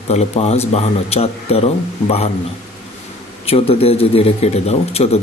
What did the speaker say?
তাহলে 5 52, 4 13 52। 14 দিয়ে যদি এটা কেটে দাও, 14।